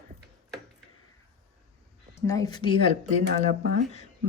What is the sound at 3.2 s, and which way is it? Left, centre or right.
Speech, right.